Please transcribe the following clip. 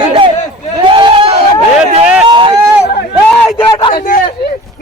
দে দে। এই দে, টান দে।